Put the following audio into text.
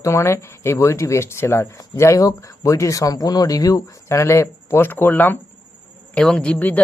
বর্তমানে এই বইটি বেস্ট সেলার। যাই হোক, বইটির সম্পূর্ণ রিভিউ চ্যানেলে পোস্ট করলাম এবং জীববিদ্যা।